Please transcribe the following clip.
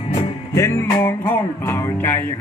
เห็นมองห้องเปล่าใจ